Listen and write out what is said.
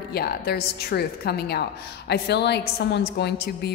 Yeah, there's truth coming out. I feel like someone's going to be